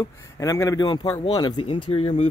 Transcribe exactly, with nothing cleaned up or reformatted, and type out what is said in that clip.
And I'm gonna be doing part one of the interior move.